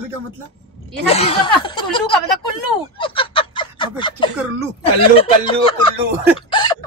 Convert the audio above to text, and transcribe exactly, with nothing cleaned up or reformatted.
का मतलब? ये सब चीजों का कुल्लू का मतलब कुल्लू। अबे चुप कर उल्लू। कल्लू कल्लू कुल्लू।